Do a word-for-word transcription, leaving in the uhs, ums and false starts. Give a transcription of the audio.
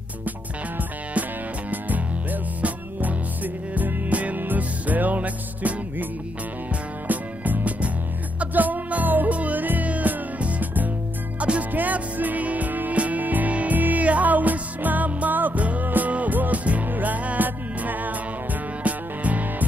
There's someone sitting in the cell next to me. I don't know who it is, I just can't see. I wish my mother was here right now.